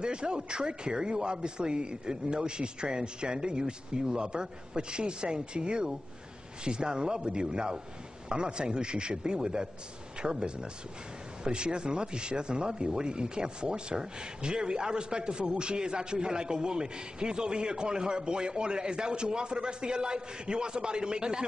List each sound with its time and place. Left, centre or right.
0.0 s speech: right